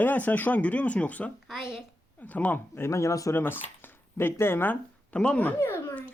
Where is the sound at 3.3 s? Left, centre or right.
Left.